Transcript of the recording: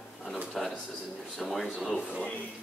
I know Titus is in here somewhere. He's a little fella.